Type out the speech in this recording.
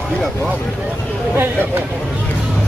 You got problems.